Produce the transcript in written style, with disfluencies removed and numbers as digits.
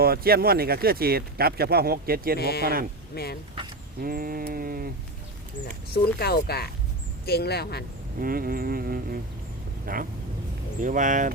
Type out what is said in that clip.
เซียนม่วนนี่ก็คือสิจับเฉพาะ6776เท่านั้น แมน อืม 09กะเจงแล้วหัน อืมเนาะถือว่า